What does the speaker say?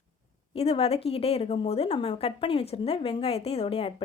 இது வதக்கிக்கிட்டே இருக்கும்போது நம்ம கட் பண்ணி வச்சுருந்த வெங்காயத்தையும் இதோடய ஆட்.